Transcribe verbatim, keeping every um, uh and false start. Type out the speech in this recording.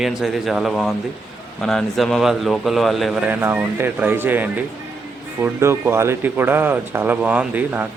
అయితే చాలా బాగుంది. మన నిజామాబాద్ లోకల్ వాళ్ళు ఎవరైనా ఉంటే ట్రై చేయండి. ఫుడ్ క్వాలిటీ కూడా చాలా బాగుంది నాకు.